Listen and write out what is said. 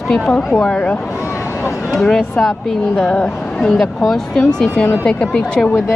People who are dressed up in the costumes. If you want to take a picture with